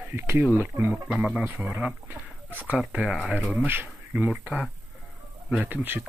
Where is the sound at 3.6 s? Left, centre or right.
Right.